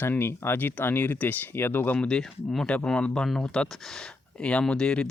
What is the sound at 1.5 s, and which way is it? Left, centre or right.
Speech, left.